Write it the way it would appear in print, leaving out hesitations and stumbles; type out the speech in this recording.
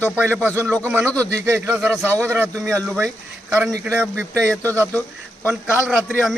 तो पहिलेपासून लोक म्हणत होती की इकडं जरा सावध राहा तुम्ही अल्लूभाई, कारण इकडे बिबट्या येतो जातो. पण काल रात्री आम्ही.